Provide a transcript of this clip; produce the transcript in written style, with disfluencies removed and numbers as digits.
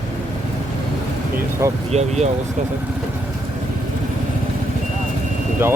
এই সব ভিজা ভিজা অবস্থা সব। যাওয়া।